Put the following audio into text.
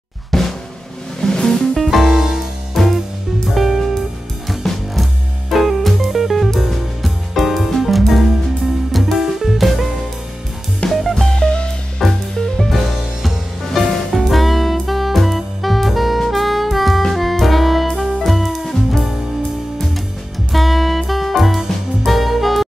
(no speech)